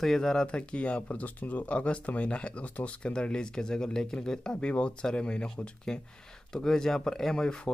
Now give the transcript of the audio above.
तो ये जा रहा था कि यहाँ पर दोस्तों जो अगस्त महीना है दोस्तों उसके अंदर रिलीज़ किया जाएगा, लेकिन अभी बहुत सारे महीने हो चुके हैं। तो गाइस यहाँ पर MI4।